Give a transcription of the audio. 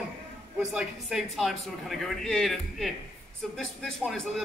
Was like same time, so we're kind of going in and in. So this one is a little